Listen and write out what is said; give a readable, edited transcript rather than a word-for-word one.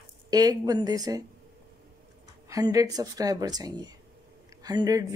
एक बंदे से 100 सब्सक्राइबर चाहिए, 100।